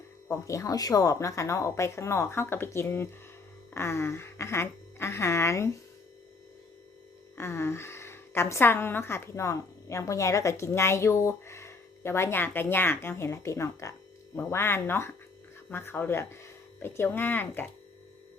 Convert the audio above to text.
ของที่เฮาชอบเนาะค่ะเนาะออกไปข้างนอกเฮาก็ไปกิน อาหาร ตามสั่งเนาะค่ะพี่น้องอย่างพ่อใหญ่แล้วก็กินง่ายอยู่ อย่าว่ายากก็ยากจังเห็นแล้วพี่น้องก็เมื่อวานเนาะ มาเขาเลือกไปเที่ยวงานกะ